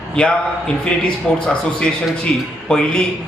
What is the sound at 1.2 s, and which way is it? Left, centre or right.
A man's voice, centre.